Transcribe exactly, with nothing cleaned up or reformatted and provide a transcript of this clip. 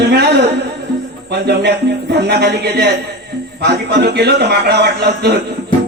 मिळालं, पण जमण्यात धरणाखाली गेल्या. भाजीपालो केलं तर माकडा वाटला असतं.